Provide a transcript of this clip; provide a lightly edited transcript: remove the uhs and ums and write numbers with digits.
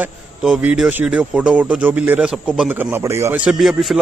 तो video शीडियो photo वोटो जो भी ले रहे हैं सबको बंद करना पड़ेगा। वैसे भी अभी फिलहाल।